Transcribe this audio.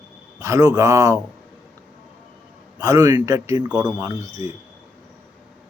ভালো গাও, ভালো এন্টারটেন করো মানুষদের।